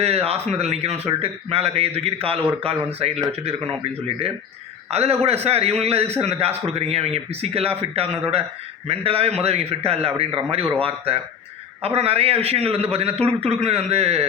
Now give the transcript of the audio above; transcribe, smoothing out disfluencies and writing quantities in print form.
ஆசனத்தில் நிற்கணும்னு சொல்லிட்டு மேலே கையை தூக்கிட்டு கால் ஒரு கால் வந்து சைடில் வச்சுட்டு இருக்கணும் அப்படின்னு சொல்லிட்டு. அதில் கூட சார் இவங்களுக்குலாம் எதுக்கு சார் இந்த டாஸ்க் கொடுக்குறீங்க, இவங்க ஃபிசிக்கலாக ஃபிட்டாங்கிறதோட மென்டலாகவே முதல் இவங்க ஃபிட்டாக இல்லை அப்படின்ற மாதிரி ஒரு வார்த்தை. அப்புறம் நிறைய விஷயங்கள் வந்து பார்த்திங்கன்னா துடுக்கு துடுக்குன்னு வந்து.